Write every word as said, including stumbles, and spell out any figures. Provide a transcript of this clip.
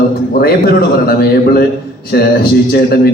കുറേ പേരോട് പറയണം, ഏബിള്, ഷീച്ചേട്ടൻ.